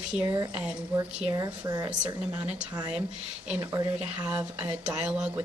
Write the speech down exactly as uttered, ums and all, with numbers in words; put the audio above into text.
Here and work here for a certain amount of time in order to have a dialogue with.